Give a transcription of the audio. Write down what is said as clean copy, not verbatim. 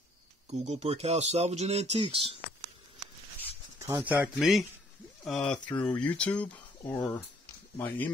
Google Brickhouse Salvage and Antiques. Contact me through YouTube or my email.